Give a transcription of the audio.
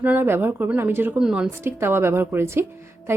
আপনারা ব্যবহার করবেন। আমি যেরকম ননস্টিক তাওয়া ব্যবহার করেছি, তাই।